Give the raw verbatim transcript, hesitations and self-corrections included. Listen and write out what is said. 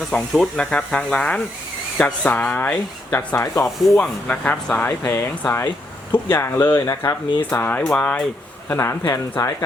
สองชุดนะครับ ทางร้านจัดสายจัดสายต่อพ่วงนะครับ สายแผงสายทุกอย่างเลยนะครับ มีสายวายขนานแผ่นสาย